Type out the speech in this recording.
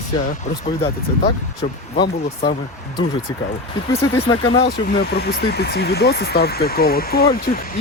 Розповідати це так, щоб вам було саме дуже цікаво. Підписуйтесь на канал, щоб не пропустити ці відоси, ставте колокольчик.